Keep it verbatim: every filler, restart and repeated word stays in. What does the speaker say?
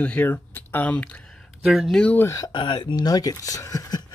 Here, um, their new uh, nuggets.